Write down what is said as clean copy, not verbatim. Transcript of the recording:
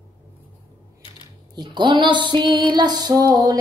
Y conocí la soledad.